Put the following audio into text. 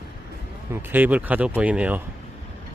케이블카도 보이네요.